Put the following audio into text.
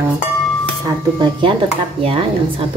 Satu bagian tetap ya, yang satu.